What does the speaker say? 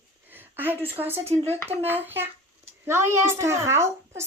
Ej, du skal også have din lygte med her. Nå ja, Hvis der er rav på.